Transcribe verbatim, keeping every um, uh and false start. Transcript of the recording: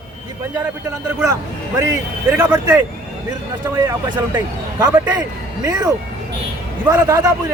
ఈ బంజారా బిడ్డలందరూ కూడా మరి తిరగబడితే మీరు నష్టమయ్యే అవకాశాలు ఉంటాయి. కాబట్టి మీరు ఇవాళ దాదాపు.